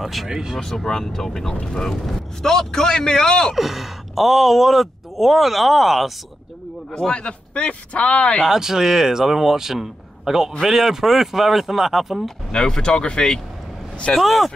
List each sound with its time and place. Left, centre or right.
0.0 s speech: centre
0.3 s a man's voice: centre
0.6 s a man's voice: centre
3.5 s speech: centre
6.9 s a man's voice: centre
8.5 s a man's voice: centre
12.4 s a man's voice: left
14.2 s speech: centre